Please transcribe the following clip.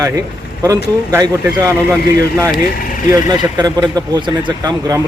आहे. परंतु गायगोठ्याचं अनुदान जी योजना आहे, ही योजना शेतकऱ्यांपर्यंत पोहोचण्याचं काम ग्राम.